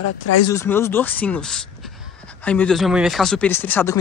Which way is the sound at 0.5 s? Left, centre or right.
Centre.